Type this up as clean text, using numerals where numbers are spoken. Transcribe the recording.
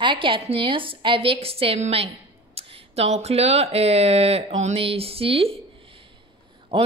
À Katniss avec ses mains. Donc là, on est ici. On